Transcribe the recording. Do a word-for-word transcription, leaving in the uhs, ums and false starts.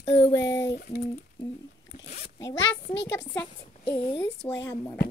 Away. Mm-mm. Okay. My last makeup set is, well, I have more, but